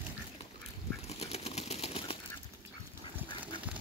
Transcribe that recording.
(no speech)